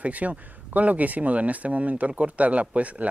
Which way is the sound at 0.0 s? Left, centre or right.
Right.